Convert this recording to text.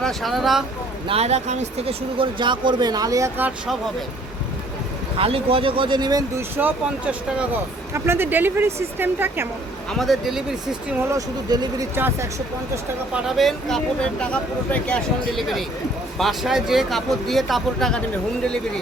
সারারা, নায়রা কামিজ থেকে শুরু করে যা করবেন, আলিয়া কাট সব হবে। খালি গজে গজে নেবেন 250 টাকা গজ। আপনাদের ডেলিভারি সিস্টেমটা কেমন? আমাদের ডেলিভারি সিস্টেম হলো শুধু ডেলিভারি চার্জ 150 টাকা পাঠাবেন, কাপড়ের টাকা পুরোটাই cash on delivery. বাসায় যে কাপড় দিয়ে তারপর টাকা নেবে, হোম ডেলিভারি।